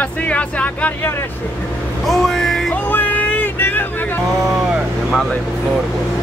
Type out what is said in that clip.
I see her, I said, I gotta yell that shit. Ooh, Ooh, nigga. And my label, Florida Boy.